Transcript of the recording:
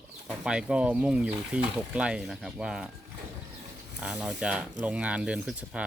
ต่อไปก็มุ่งอยู่ที่ 6 ไร่นะครับว่า เราจะลงงานเดือนพฤษภา